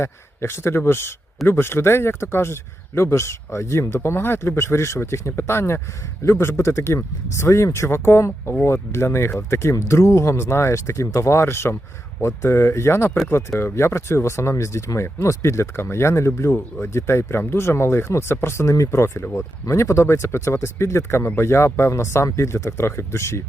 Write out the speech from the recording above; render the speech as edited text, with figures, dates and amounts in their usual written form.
Якщо ти любиш людей, як то кажуть, любиш їм допомагати, любиш вирішувати їхні питання, любиш бути таким своїм чуваком, от, для них, таким другом, знаєш, таким товаришем. От я, наприклад, я працюю в основному з дітьми, ну, з підлітками. Я не люблю дітей прям дуже малих, ну, це просто не мій профіль. От. Мені подобається працювати з підлітками, бо я, певно, сам підліток трохи в душі.